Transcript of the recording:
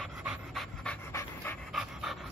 (no speech)